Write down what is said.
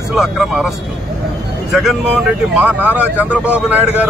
అక్రమ అరెస్టు. జగన్మోహన్ రెడ్డి మా నారా చంద్రబాబు నాయుడు గారు.